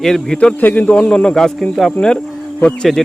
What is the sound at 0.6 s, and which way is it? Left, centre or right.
Speech, left.